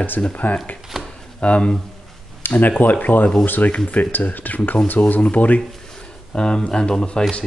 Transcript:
In a pack, and they're quite pliable, so they can fit to different contours on the body and on the face.